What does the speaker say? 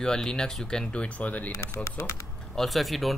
You are Linux, you can do it for the Linux also. Also, if you don't